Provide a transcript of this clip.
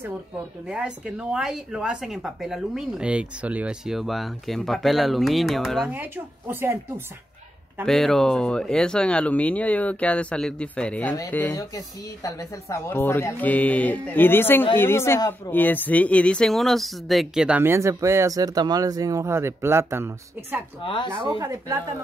Oportunidades que no hay, lo hacen en papel aluminio. Eso le iba a decir yo, va, que en papel aluminio, ¿verdad? Lo han hecho, o sea, en tusa. También pero eso en aluminio yo creo que ha de salir diferente. A ver, yo digo que sí, tal vez el sabor porque sale algo diferente, y dicen unos de que también se puede hacer tamales en hoja de plátanos. Exacto, la hoja de plátano.